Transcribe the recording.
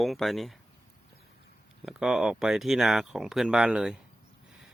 งไปนี่ แล้วก็ออกไปที่นาของเพื่อนบ้านเลย